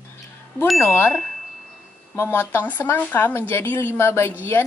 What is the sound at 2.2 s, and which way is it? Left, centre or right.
A woman's voice, left.